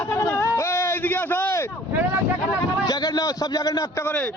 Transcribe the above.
এইদিকে আসো, জ্যাকেট নাও, সব জ্যাকেট নাও একটা করে।